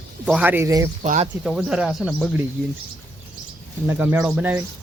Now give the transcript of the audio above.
તો સારી રહે. આથી તો વધારે આ છે ને બગડી ગઈ, નકર મેળો બનાવી.